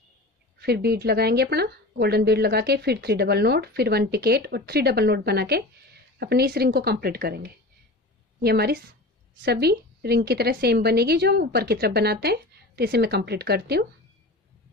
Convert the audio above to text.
फिर बीड लगाएंगे अपना गोल्डन बीड लगा के, फिर 3 डबल नोट, फिर 1 पिकेट और 3 डबल नोट बना के अपनी इस रिंग को कंप्लीट करेंगे। ये हमारी सभी रिंग की तरह सेम बनेगी जो हम ऊपर की तरफ बनाते हैं। तो इसे मैं कंप्लीट करती हूँ।